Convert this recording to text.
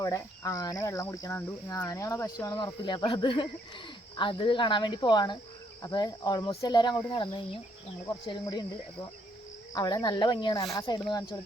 അവിടെ ആന വെള്ളം കുടിക്കണ കണ്ടു. ഞാൻ ആനയാണോ പശുവാണോ ഉറപ്പില്ല. അപ്പോൾ അത് കാണാൻ വേണ്ടി പോവാണ്. അപ്പോൾ ഓൾമോസ്റ്റ് എല്ലാവരും അങ്ങോട്ട് നടന്നു കഴിഞ്ഞു. ഞങ്ങൾ കുറച്ച് പേരും കൂടി ഉണ്ട്. അപ്പോൾ അവിടെ നല്ല ഭംഗിയാണ്. ആ സൈഡിൽ നിന്ന് കാണിച്ചു.